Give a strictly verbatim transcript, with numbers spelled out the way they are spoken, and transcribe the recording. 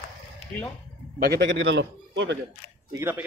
কি ল'ম? বাকী পেকেটকেইটা ল। ক'ৰ পেকেট? এইকেইটা পেকেট।